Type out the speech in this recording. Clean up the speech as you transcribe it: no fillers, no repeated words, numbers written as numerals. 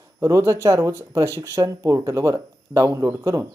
रोजच्या रोज प्रशिक्षण पोर्टलवर डाउनलोड करून.